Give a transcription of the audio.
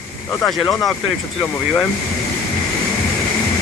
To ta zielona, o której przed chwilą mówiłem.